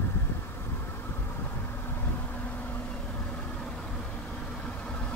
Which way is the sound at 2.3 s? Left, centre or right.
Left.